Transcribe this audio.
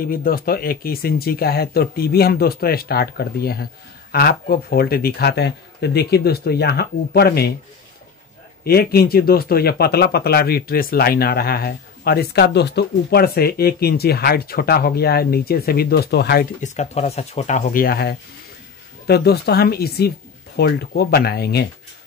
TV दोस्तों 21 इंची का है। तो टीवी हम दोस्तों स्टार्ट कर दिए हैं, आपको फॉल्ट दिखाते हैं। तो देखिए दोस्तों यहाँ ऊपर में 1 इंची दोस्तों यह पतला पतला रिट्रेस लाइन आ रहा है और इसका दोस्तों ऊपर से 1 इंची हाइट छोटा हो गया है, नीचे से भी दोस्तों हाइट इसका थोड़ा सा छोटा हो गया है। तो दोस्तों हम इसी फॉल्ट को बनाएंगे।